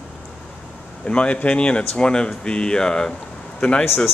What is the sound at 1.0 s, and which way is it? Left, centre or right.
A man's voice, left.